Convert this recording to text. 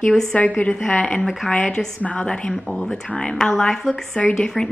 He was so good with her, and Micaiah just smiled at him all the time. Our life looks so different